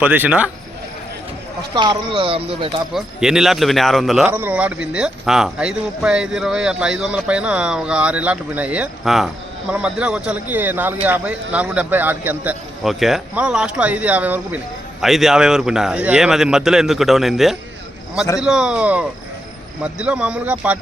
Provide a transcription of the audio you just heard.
Position? First 600 అమ్ముదు top. ఎన్ని లాట్లు వినాయి 600? 600 lot పోయింది. 530, 520 అట్లా 500 పైన ఒక 6 లాట్లు పోయినాయి. మళ్ళీ మధ్యలోకి వచ్చేళ్ళకి 450, 470 ఆడికి అంతే. మళ్ళీ లాస్ట్లో 550 వరకు పోయినాయి. 550 వరకు పోయినా. ఏమది మధ్యలో ఎందుకు డౌన్ అయింది? మధ్యలో మామూలుగా.